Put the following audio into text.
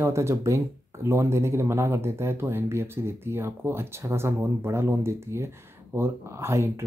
होता है, जब बैंक लोन देने के लिए मना कर देता है तो NBFC देती है आपको अच्छा खासा लोन, बड़ा लोन देती है और हाई इंटरेस्ट।